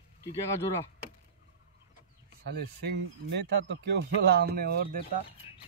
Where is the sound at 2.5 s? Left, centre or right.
Right.